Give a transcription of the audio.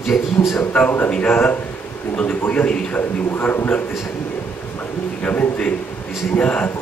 Y allí insertaba una mirada en donde podía dibujar una artesanía magníficamente diseñada.